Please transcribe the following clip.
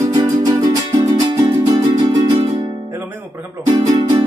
Es lo mismo, por ejemplo.